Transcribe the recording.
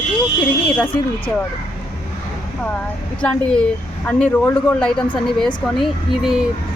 తిరిగి రసీదులు ఇచ్చేవాడు. ఇట్లాంటి అన్ని rolled gold items అన్నీ వేసుకొని ఇవి.